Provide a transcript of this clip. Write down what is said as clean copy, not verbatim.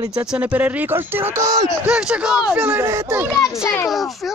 Realizzazione per Enrico, il tiro gol! E si gonfia la rete! Si gonfia.